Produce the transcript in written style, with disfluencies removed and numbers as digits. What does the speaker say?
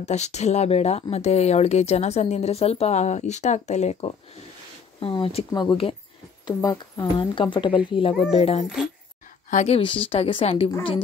ಅಷ್ಟೆಲ್ಲ ಬೇಡ. ಮತ್ತು ಅವಳಿಗೆ ಜನಸಂದಿ ಅಂದರೆ ಸ್ವಲ್ಪ ಇಷ್ಟ ಆಗ್ತಾಯಿಲ್ಲ ಯಾಕೋ, ಚಿಕ್ಕ ಮಗುಗೆ ತುಂಬ ಅನ್ಕಂಫರ್ಟಬಲ್ ಫೀಲ್ ಆಗೋದು ಬೇಡ ಅಂತ. ಹಾಗೆ ವಿಶಿಷ್ಟಾಗೆ ಸ್ಯಾಂಡಿ ಬುಜ್ಜಿ.